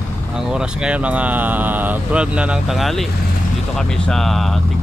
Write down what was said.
Ang oras ngayon mga 12 na ng tanghali. Dito kami sa